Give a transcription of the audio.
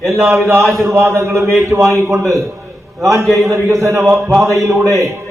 എല്ലാവിധ ആശീർവാദങ്ങളും ഏറ്റുവാങ്ങിക്കൊണ്ട് കാഞ്ചരിത വികസന പാതയിലൂടെ.